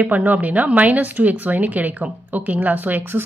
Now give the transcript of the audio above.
பண்ணோம் அப்படின்னா -2xyன்னு கிடைக்கும். ஓகேங்களா? So X.